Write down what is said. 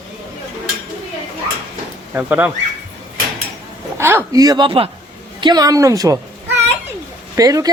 એમ પર આમ. આ ઈ બાપા, કેમ આમ નમ છો? પહેર્યું કે?